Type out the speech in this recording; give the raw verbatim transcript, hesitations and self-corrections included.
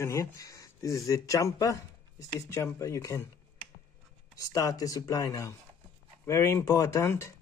Here. This is a jumper. With this jumper you can start the supply now. Very important.